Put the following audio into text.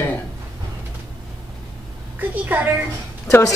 Cookie cutter. Toaster.